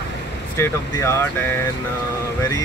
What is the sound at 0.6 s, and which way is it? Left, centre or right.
Speech, centre.